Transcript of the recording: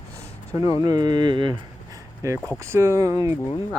저는 오늘 곡성군.